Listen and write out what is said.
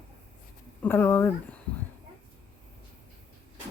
ভালোভাবে।